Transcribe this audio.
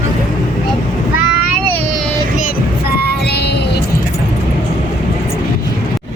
Balik, balik.